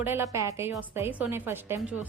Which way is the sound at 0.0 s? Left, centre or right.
Centre.